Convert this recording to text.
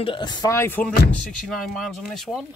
569 miles on this one.